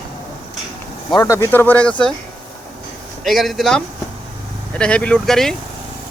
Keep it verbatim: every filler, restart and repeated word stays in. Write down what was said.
মোটরটা ভিতরে পড়ে গেছে। এই গাড়িতে দিলাম, এটা হেভি লোড গাড়ি।